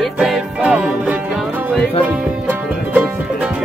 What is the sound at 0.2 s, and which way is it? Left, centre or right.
Music, centre.